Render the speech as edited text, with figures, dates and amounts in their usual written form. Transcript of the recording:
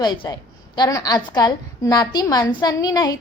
आहे, कारण आजकाल नाती माणसांनी नाही.